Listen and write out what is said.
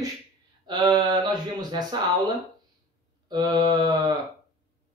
Nós vimos nessa aula.